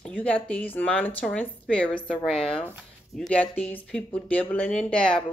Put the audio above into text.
You got these monitoring spirits around. You got these people dibbling and dabbling.